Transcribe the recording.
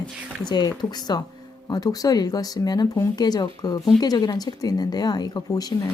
이제 독서를 읽었으면은 본궤적이라는 책도 있는데요. 이거 보시면.